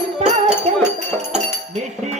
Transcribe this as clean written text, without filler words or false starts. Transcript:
ಮಿಶಿ.